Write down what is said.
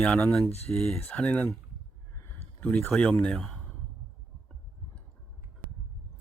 안 왔는지 산에는 눈이 거의 없네요.